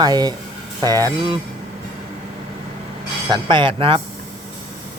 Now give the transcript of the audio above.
ม่180,000นะครับ